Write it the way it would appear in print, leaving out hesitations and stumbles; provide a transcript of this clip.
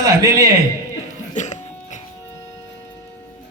झालेली आहे.